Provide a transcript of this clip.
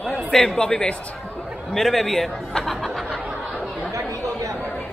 Same copy paste मेरे पे भी है।